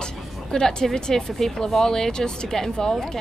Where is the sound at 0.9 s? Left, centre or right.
Centre.